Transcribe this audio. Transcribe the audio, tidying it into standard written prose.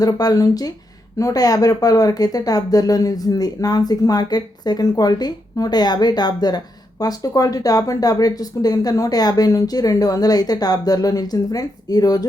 రూపాయల నుంచి 150 రూపాయల వరకు అయితే టాప్ ధరలో నిలిచింది. Nashik market second quality 150 top ధర. First quality top and top rate చూసుకుంటే కనుక 150 నుంచి 200 అయితే టాప్ ధరలో నిలిచింది ఫ్రెండ్స్ ఈరోజు.